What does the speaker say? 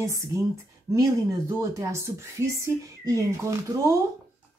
Seguinte, Millie nadou até à superfície e encontrou.